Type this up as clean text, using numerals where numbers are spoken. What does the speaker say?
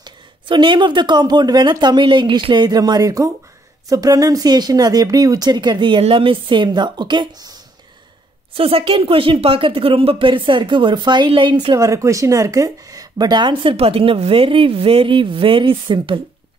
So name of the compound வேணால் தமிழில் இங்கிலீஷில் எழுதுகிற மாதிரி இருக்கும். ஸோ ப்ரொனன்சியேஷன் அதை எப்படி உச்சரிக்கிறது எல்லாமே சேம் தான். Okay, so second question பார்க்கறதுக்கு ரொம்ப பெருசாக இருக்குது, ஒரு 5 லைன்ஸில் வர கொஷினாக இருக்குது. பட் ஆன்சர் பார்த்தீங்கன்னா very very very simple.